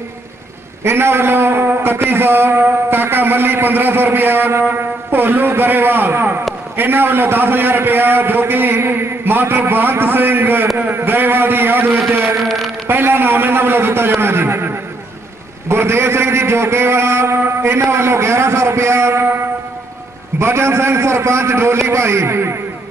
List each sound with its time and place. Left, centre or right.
0.8 s a man's voice: right
12.4 s a man's voice: centre
12.8 s a man's voice: right
15.7 s a man's voice: right
20.3 s a man's voice: right